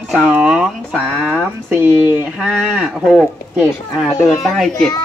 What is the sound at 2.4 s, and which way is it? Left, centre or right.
Speech, centre.